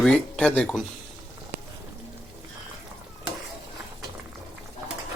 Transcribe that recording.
গ্রেভিটা দেখুন।